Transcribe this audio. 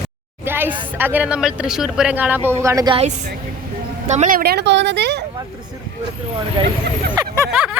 Guys, അങ്ങനെ നമ്മൾ തൃശ്ശൂർ പൂരം കാണാൻ പോവുകയാണ് ഗൈസ്. നമ്മൾ എവിടെയാണ് പോകുന്നത്?